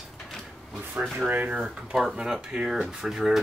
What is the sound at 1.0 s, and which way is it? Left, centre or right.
Speech, centre.